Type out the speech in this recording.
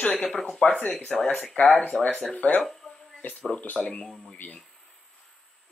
De qué preocuparse de que se vaya a secar y se vaya a hacer feo. Este producto sale muy muy bien.